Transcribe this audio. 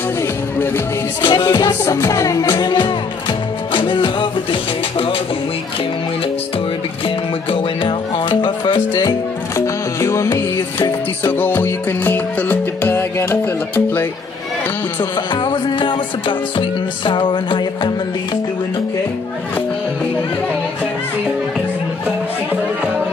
Every day discovering something brand new. I'm in love with the shape of you. When we can, we let the story begin. We're going out on our first date. You and me are thrifty, so go all you can eat. Fill up your bag and I fill up the plate. We talk for hours and hours about the sweet and the sour and how your family's doing okay. And we get in a taxi, kissing the backseat.